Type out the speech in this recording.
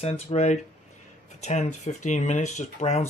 Centigrade for 10 to 15 minutes, just brown.